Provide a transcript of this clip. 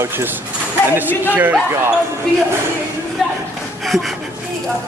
Roaches and the security guard.